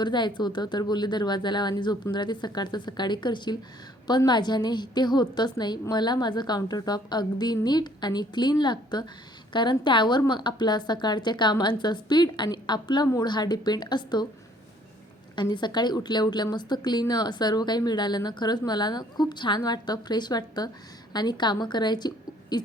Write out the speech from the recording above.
जायचं होतं, तर बोलले दरवाजा लाव आणि झोपून राहते, सकाळचं सकाळी करशील. पण माझ्याने ते होतच नाही. मला माझं काउंटरटॉप अगदी नीट आणि क्लीन लागतं, कारण त्यावर मग आपला सकाळच्या कामांचा स्पीड आणि आपला मूड हा डिपेंड असतो. आणि सकाळी उठल्या उठल्या मस्त क्लीन सर्व काही मिळालं ना, खरंच मला ना खूप छान वाटतं, फ्रेश वाटतं आणि कामं करायची.